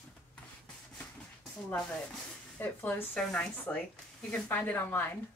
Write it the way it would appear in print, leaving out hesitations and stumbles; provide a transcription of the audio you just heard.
Love it. It flows so nicely. You can find it online.